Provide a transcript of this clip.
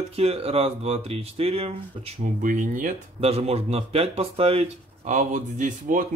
Раз, два, три, четыре. Почему бы и нет? Даже можно на 5 поставить. А вот здесь вот.